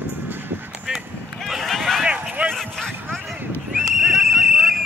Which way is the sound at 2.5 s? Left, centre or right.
Centre.